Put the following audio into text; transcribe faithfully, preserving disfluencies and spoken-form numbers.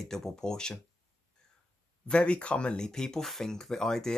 Double portion. Very commonly, people think the idea